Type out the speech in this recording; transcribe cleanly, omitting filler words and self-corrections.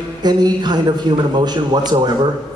Any kind of human emotion whatsoever.